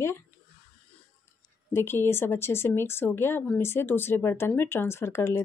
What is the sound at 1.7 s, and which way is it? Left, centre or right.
Speech, left.